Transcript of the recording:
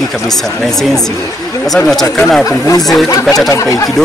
Kabisa licensing. Sasa tunatakana wapunguze, tukate hata bei kidogo.